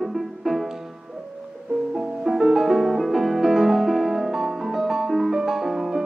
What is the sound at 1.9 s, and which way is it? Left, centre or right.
Music, centre.